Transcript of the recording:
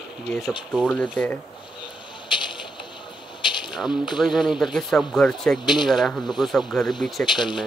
ये सब तोड़ लेते हैं हम। तो गाइस मैंने इधर के सब घर चेक भी नहीं करा, हम लोग को सब घर भी चेक करना है।